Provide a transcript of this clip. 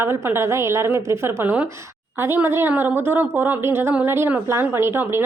Travel பண்ணுறது தான் எல்லாருமே ப்ரிஃபர் பண்ணுவோம். அதே மாதிரி நம்ம ரொம்ப தூரம் போகிறோம் அப்படின்றத முன்னாடியே நம்ம பிளான் பண்ணிட்டோம் அப்படின்னா.